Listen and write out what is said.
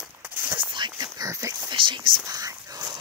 Looks like the perfect fishing spot.